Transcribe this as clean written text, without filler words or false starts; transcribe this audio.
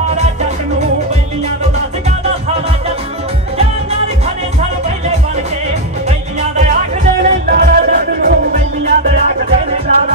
جٹ نوں، بیلیاں دا دس کاہدا ساڑا جٹ نوں۔ یار نال کھڑے سر بیلے بن کے، بیلیاں دا آکھدے نیں لاڑا جٹ نوں، بیلیاں دا آکھدے نیں لاڑا۔